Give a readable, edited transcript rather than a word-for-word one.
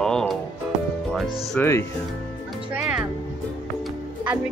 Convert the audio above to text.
Oh, I see. A tram. And we